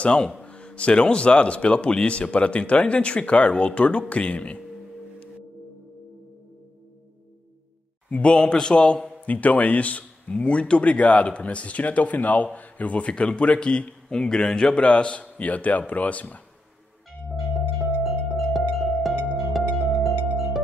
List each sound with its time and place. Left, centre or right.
0.0 s a man's voice: left
8.1 s a man's voice: left
9.2 s a man's voice: left
15.3 s a man's voice: left
17.6 s music: centre